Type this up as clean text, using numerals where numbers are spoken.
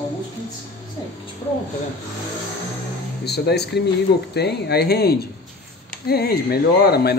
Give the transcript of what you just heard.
Alguns kits, sim, kit pronto, tá vendo? Isso é da Screaming Eagle que tem, aí rende. Rende, melhora, mas